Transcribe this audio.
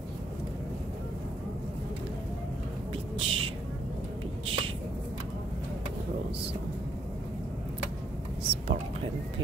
Peach, peach, rose, sparkling.